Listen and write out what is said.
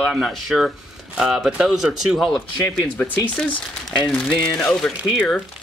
I'm not sure. But those are two Hall of Champions Batistas. And then over here,